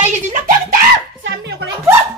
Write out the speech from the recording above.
Isi na tang tang. Sami ko lagi.